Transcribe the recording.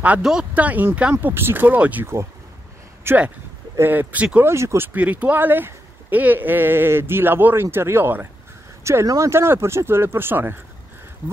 Adotta in campo psicologico, cioè psicologico, spirituale e di lavoro interiore. Cioè il 99% delle persone.